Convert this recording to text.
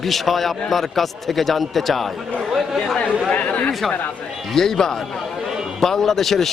বিষয় আপনার কাছ থেকে জানতে চাই। এইবার বাংলাদেশের।